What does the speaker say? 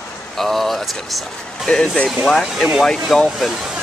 Oh, that's gonna suck. It is a black and white dolphin.